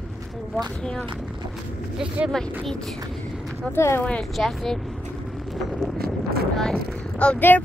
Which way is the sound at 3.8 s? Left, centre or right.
Left.